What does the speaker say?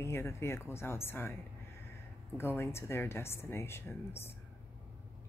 Hear the vehicles outside going to their destinations.